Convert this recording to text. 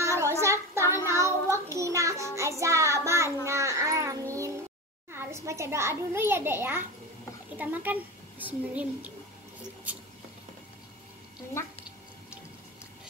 Razaqtana wa qina azabannar. Amin. Harus baca doa dulu ya, Dek ya. Kita makan. Bismillahirrahmanirrahim. Enak.